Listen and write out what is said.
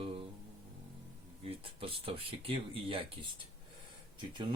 від поставщиків і якість тютюну.